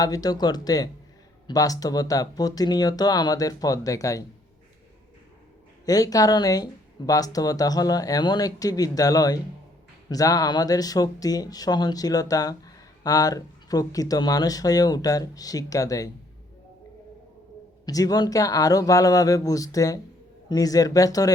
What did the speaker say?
প্রভাবিত করতে বাস্তবতা প্রতিনিয়ত আমাদের পথ দেখায়। এই কারণেই বাস্তবতা হলো এমন একটি বিদ্যালয় যা আমাদের শক্তি, সহনশীলতা আর প্রকৃত মানুষ হয়ে ওঠার শিক্ষা দেয়। জীবনকে আরও ভালোভাবে বুঝতে, নিজের ভেতরে।